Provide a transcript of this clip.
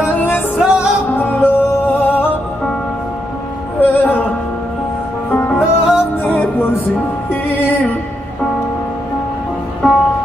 Of the love, yeah, the love that wasn't here.